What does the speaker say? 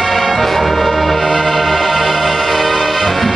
(no speech)